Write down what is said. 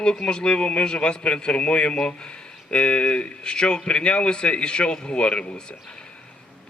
Можливо, ми вже вас проінформуємо, що прийнялося і що обговорювалося.